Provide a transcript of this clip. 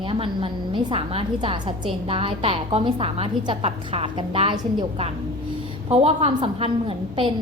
มันไม่สามารถที่จะชัดเจนได้ แต่ก็ไม่สามารถที่จะตัดขาดกันได้เช่นเดียวกัน เพราะว่าความสัมพันธ์เหมือนเป็น